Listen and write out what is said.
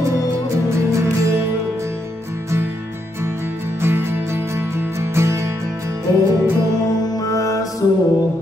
Oh, my soul.